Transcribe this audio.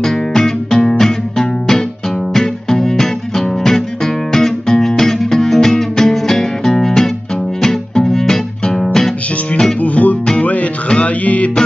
Je suis le pauvre poète raillé.